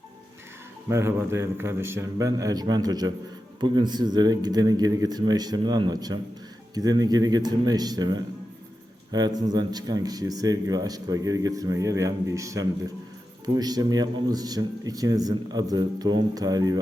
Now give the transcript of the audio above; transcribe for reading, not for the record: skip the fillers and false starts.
Merhaba değerli kardeşlerim, ben Ercüment Hoca. Bugün sizlere gideni geri getirme işlemini anlatacağım. Gideni geri getirme işlemi hayatınızdan çıkan kişiyi sevgi ve aşkla geri getirmeye yarayan bir işlemdir. Bu işlemi yapmamız için ikinizin adı, doğum tarihi ve